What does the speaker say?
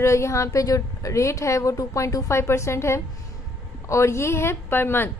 यहाँ पे जो रेट है वो 2.25% है और ये है पर मंथ।